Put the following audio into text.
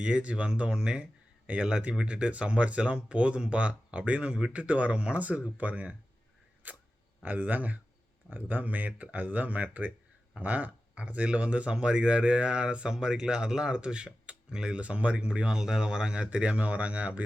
Age வந்த உடனே எல்லாத்தையும் விட்டுட்டு சம்பாரிச்செல்லாம் போதும்பா அப்படின்னு விட்டுட்டு வர மனசு இருக்கு பாருங்க. அதுதாங்க, அதுதான் மேட்ரு. ஆனால் அரசியலில் வந்து சம்பாதிக்கிறாரு, சம்பாதிக்கல, அதெல்லாம் அடுத்த விஷயம். இல்லை, இதில் சம்பாதிக்க முடியும், அதனால தான் வராங்க, தெரியாமல் வராங்க அப்படி.